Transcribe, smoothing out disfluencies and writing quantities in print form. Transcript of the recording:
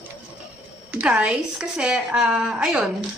Guys, kasi, ayun.